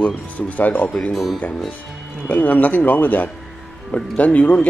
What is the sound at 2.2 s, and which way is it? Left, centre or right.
Speech, left.